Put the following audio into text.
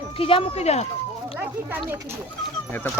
ખીજા મૂકી દે. એ તો.